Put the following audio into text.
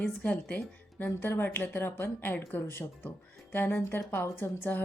घालते, नंतर वाटलं तर आपण ॲड करू शकतो. त्यानंतर पाव चमचा.